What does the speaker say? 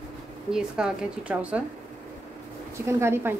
ये इसका आ गया जी ट्राउज़र, चिकनकारी।